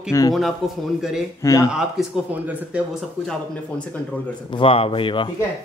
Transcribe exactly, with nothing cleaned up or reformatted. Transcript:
कि कौन आपको फोन करे या आप किसको फोन कर सकते हो, वो सब कुछ आप अपने फोन से कंट्रोल कर सकते हो। वाह भाई वाह। ठीक है।